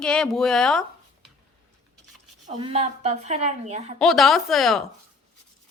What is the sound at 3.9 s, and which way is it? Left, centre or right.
Speech, centre.